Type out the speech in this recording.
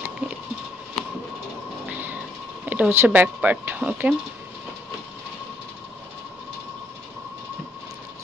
এটা হচ্ছে back part, ওকে।